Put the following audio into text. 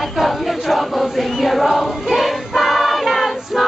Pack up your troubles in your old kit bag and smoke.